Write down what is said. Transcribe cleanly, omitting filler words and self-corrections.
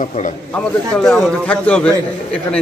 আপনারা? আমাদের তাহলে আমাদের থাকতে হবে এখানে।